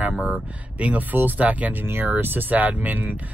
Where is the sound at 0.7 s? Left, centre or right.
Right.